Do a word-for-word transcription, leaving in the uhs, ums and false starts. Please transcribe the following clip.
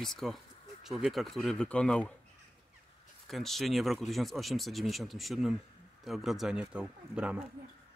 Nazwisko człowieka, który wykonał w Kętrzynie w roku tysiąc osiemset dziewięćdziesiątym siódmym te ogrodzenie, tą bramę.